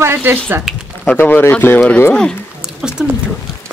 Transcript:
Test छ। अकबरे फ्लेभरको। कस्तो मिठो।